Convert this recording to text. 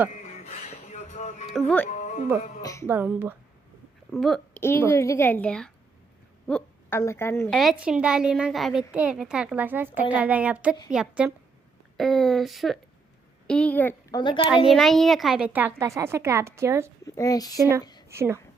Bu. Bu. Balon bu. Bu iyi gözlü geldi ya. Bu Allah kahretmesin. Evet, şimdi Ali Eymen kaybetti. Evet arkadaşlar, tekrardan yaptık. Yaptım. Şu iyi gel. Allah kahretmesin. Ali Eymen yine kaybetti arkadaşlar. Tekrar bitiyoruz. Evet, Şunu. Şunu.